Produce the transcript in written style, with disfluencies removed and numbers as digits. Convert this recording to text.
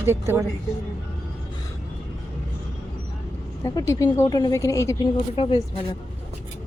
দেখতে পারো। দেখো টিফিন কৌটো নেবে কিনা, এই টিফিন কৌটোটাও বেশ ভালো।